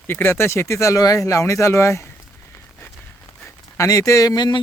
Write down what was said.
इकडे आता शेती चालू आहे, लावणी चालू आहे. आणि इथे मेन म्हणजे.